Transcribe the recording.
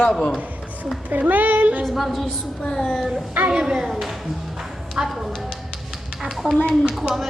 Brawo. Superman. To jest bardziej super. Nie wiem. Aquaman. Aquaman. Aquaman.